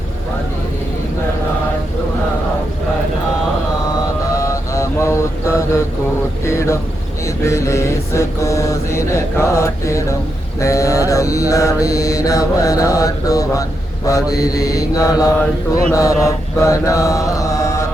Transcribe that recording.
മൗത്തത് കൂട്ടിടും ഇബ്ലീസ് കോസിനെ കാട്ടിടും നേരം നവീനവനാട്ടുവാൻ ബദരീങ്ങളാൽ തുണ റബ്ബനാ.